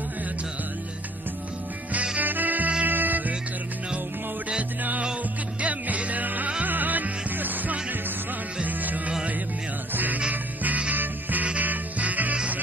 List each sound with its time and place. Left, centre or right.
2.1 s music: right
5.6 s music: right